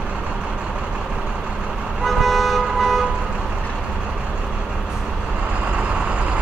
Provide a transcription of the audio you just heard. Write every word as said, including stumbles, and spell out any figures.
(no speech)